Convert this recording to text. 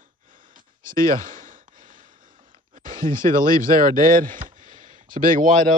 See ya. You can see the leaves there are dead. It's a big white oak.